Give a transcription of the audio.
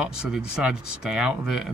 So they decided to stay out of it.